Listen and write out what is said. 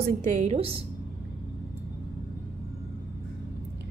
Inteiros.